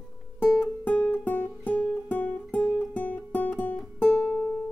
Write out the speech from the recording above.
(no speech)